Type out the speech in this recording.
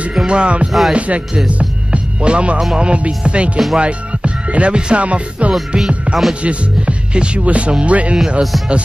And rhymes. All right, check this. Well, I'm gonna be thinking, right? And every time I feel a beat, I'ma just hit you with some written, a